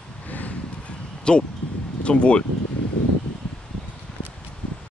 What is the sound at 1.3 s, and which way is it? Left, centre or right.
Speech, left.